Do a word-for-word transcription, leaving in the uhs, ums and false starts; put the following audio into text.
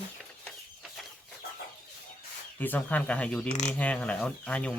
ที่สำคัญก็ให้อยู่ดีมีแห้งหั้นแหละเอาอายุ